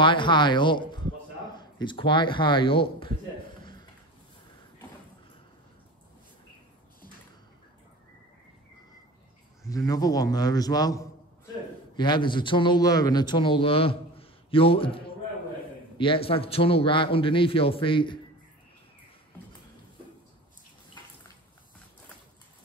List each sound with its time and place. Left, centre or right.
0.0 s speech: centre
9.7 s a man's voice: centre